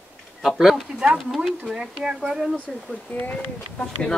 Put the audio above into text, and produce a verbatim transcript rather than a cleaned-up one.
A planta O que dá muito é que agora eu não sei porquê. Tá feio.